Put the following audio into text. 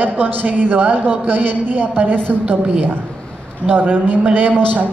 Conseguido algo que hoy en día parece utopía. Nos reuniremos aquí.